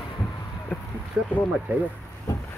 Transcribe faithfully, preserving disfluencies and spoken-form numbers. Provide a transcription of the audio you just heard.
Stepping on my tail.